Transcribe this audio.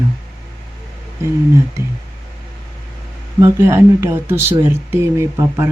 Tingnan natin. Mag ano daw to, swerte, may.